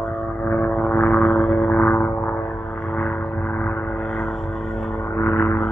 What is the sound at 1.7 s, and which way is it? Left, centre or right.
Vehicle, left.